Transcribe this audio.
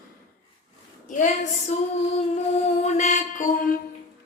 Yasumunakum.